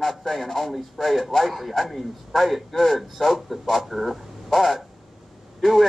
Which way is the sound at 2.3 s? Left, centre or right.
Centre.